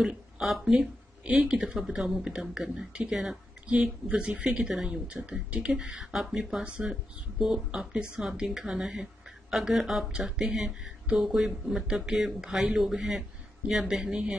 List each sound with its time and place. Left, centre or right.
0.4 s speech: centre
10.1 s speech: centre